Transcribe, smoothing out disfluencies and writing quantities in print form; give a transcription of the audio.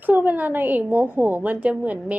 คือเวลานางเอกโมโหมันจะเหมือนแม